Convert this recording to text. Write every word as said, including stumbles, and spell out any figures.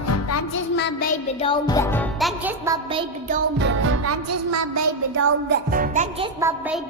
That is my baby dog. That is my baby dog. That is my baby dog. That is my baby.